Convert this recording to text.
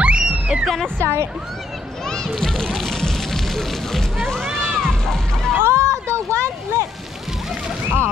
It's gonna start. Oh, the one flip. Oh.